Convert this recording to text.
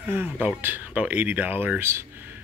About $80.